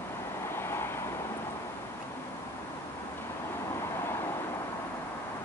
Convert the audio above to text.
(no speech)